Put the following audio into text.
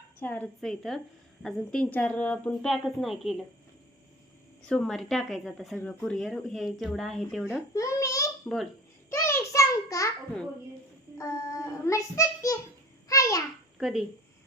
चारच आहे इथं. अजून तीन चार आपण पॅकच नाही केलं. सोमवारी टाकायचं आता सगळं कुरिअर, हे जेवढं आहे तेवढं. मम्मी. बोल. तुला एक सांग का? हम्म. मस्त हाया. कधी?